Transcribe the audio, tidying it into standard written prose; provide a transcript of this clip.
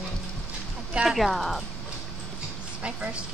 I got Good job. It's my first.